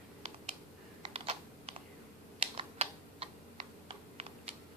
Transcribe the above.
(no speech)